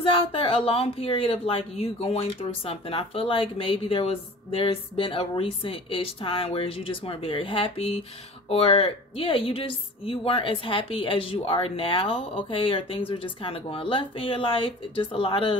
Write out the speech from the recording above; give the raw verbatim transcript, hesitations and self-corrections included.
Out there a long period of like you going through something. I feel like maybe there was there's been a recent-ish time where you just weren't very happy, or yeah, you just you weren't as happy as you are now, okay? Or things were just kind of going left in your life. Just a lot of